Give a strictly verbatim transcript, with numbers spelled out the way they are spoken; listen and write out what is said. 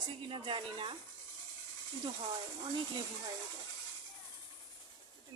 কিনা জানি না, কিন্তু হয়, অনেক লেবু হয় এটা।